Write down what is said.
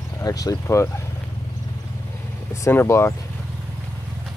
I actually put a cinder block.